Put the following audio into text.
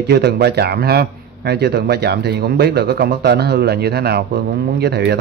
Chưa từng va chạm ha, ai chưa từng va chạm thì cũng biết được cái công tắc nó hư là như thế nào. Phương cũng muốn giới thiệu vậy.